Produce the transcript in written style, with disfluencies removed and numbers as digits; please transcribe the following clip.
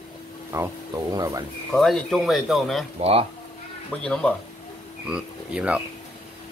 เอา ตกลงแล้วบัดนี้ ข้อยว่าสิจ่งไว้เจ้าแหม บ่ บ่กินนำบ่ อิ่มแล้ว